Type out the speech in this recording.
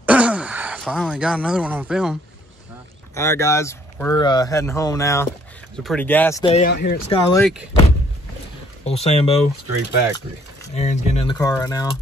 Finally got another one on film. All right, guys, we're heading home now. It's a pretty gas day out here at Sky Lake. Old Sambo. Straight factory. Aaron's getting in the car right now.